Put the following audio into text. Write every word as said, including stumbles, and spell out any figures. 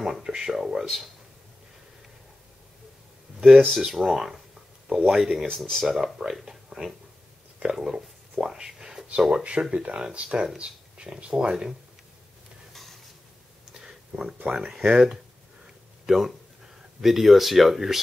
Wanted to show was this is wrong. The lighting isn't set up right, right? It's got a little flash. So what should be done instead is change the lighting. You want to plan ahead. Don't video yourself.